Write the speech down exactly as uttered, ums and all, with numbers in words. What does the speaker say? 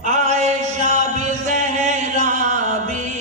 आयशा भी, ज़हरा भी।